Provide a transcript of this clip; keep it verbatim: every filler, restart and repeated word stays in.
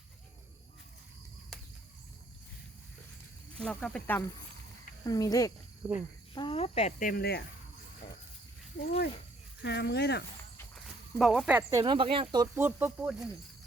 เราก็ไปตำมันมีเลข ป้าแปดเต็มเลยอ่ะ โอ้ยหาเมื่อยน่ะ บอกว่าแปดเต็มแล้วบางอย่างตดปูดปูดปูดนี่